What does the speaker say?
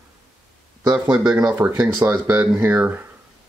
Definitely big enough for a king-size bed in here.